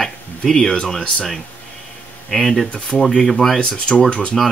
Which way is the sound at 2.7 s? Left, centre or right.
Centre.